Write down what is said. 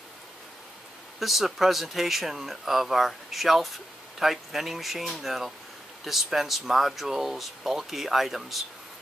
This is a presentation of our shelf type vending machine that'll dispense modules, bulky items.